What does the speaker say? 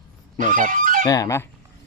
เนี่ยครับแน่ไหม